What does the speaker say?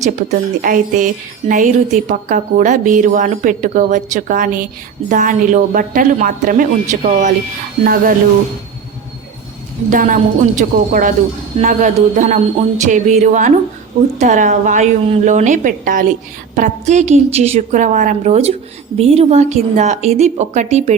చెబుతుంది. అయితే నైరుతి పక్క కూడా బీరువాను పెట్టుకోవచ్చు, కానీ దానిలో బట్టలు మాత్రమే ఉంచుకోవాలి. నగలు, ధనము ఉంచుకోకూడదు. నగదు, ధనం ఉంచే బీరువాను ఉత్తర వాయువ్యంలోనే పెట్టాలి. ప్రత్యేకించి శుక్రవారం రోజు బీరువా కింద ఇది ఒకటి.